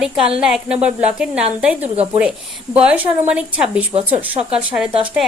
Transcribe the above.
কালনা ১ নম্বর ব্লকের নান্দাই দুর্গাপুরে। বয়স আনুমানিক ২৬ বছর। সকাল 10:30টায়।